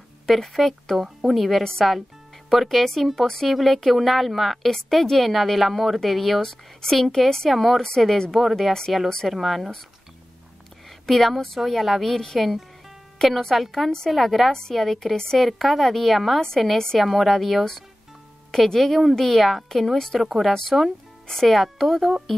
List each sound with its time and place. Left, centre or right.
0.3 s a woman's voice: centre
1.6 s a woman's voice: centre
2.6 s a woman's voice: centre
7.4 s a woman's voice: centre
10.9 s a woman's voice: centre
16.3 s a woman's voice: centre
17.0 s a woman's voice: centre